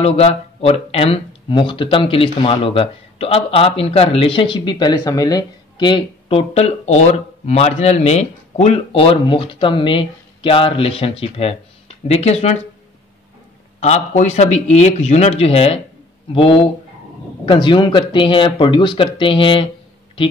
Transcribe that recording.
होगा और एम मुख्ततम के लिए इस्तेमाल होगा। तो अब आप इनका रिलेशनशिप भी पहले समझ लें कि टोटल और मार्जिनल में, कुल और मुख्ततम में क्या रिलेशनशिप है। देखिए स्टूडेंट्स, आप कोई सा भी एक यूनिट जो है वो कंज्यूम करते हैं, प्रोड्यूस करते हैं, ठीक।